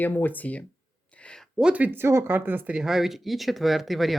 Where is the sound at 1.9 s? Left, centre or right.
Right.